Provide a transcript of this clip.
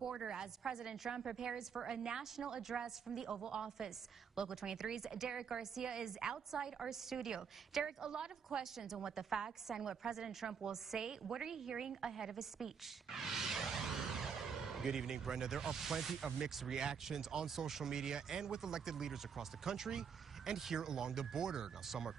Border as President Trump prepares for a national address from the Oval Office. Local 23's Derek Garcia is outside our studio. Derek, a lot of questions on what the facts and what President Trump will say. What are you hearing ahead of his speech? Good evening, Brenda. There are plenty of mixed reactions on social media and with elected leaders across the country and here along the border. Now, some are